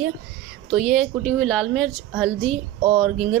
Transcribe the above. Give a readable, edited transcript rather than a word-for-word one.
है। तो ये कुटी हुई लाल मिर्च, हल्दी और गिंगर।